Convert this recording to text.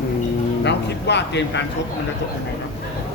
แล้วคิดว่าเกมการชกมันจะจบยังไงครับ?